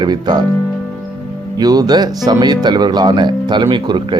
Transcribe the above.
அறிவித்தார். யூத சமய தலைவர்களான தலைமை குருக்கள்.